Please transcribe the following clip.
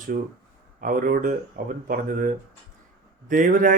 അവരോട് അവൻ പറഞ്ഞത്, ദൈവരാജ്യം.